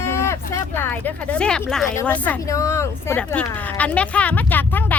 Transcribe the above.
บแซ่บหลายเด้อค่ะเด้อ แซ่บหลายว่าซั่น พี่น้องแซ่บหลาย อันแม่ค้ามาจากทางใด